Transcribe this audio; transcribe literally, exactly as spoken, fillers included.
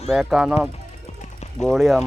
ബാക്കാണോ ഗോളിയാണോ.